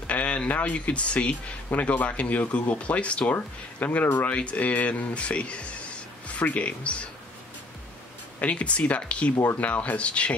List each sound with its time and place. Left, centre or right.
0.0 s speech: left
1.7 s speech: left
3.3 s speech: left
8.4 s speech: left